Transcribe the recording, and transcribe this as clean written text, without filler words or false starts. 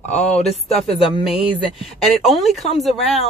Oh, this stuff is amazing. And it only comes around.